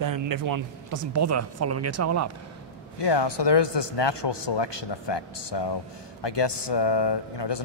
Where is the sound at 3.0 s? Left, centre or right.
Left.